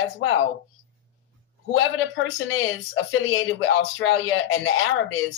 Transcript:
As well. Whoever the person is affiliated with Australia and the Arab is.